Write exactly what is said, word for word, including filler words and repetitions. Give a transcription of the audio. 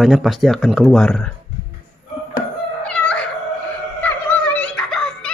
Pasti akan keluar.